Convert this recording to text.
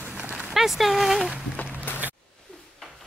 Best day!